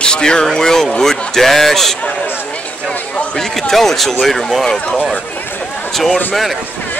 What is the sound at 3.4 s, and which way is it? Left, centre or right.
Speech, centre.